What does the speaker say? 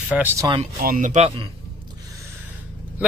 First time on the button.